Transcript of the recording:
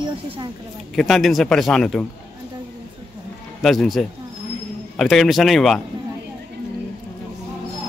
कितना दिन से परेशान हो तुम? 10 दिन से। अभी तक एडमिशन नहीं हुआ?